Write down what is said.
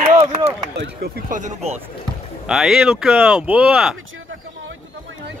Virou, virou. Que eu fico fazendo bosta. Aí, Lucão, boa! Me tira da cama 8 da manhã.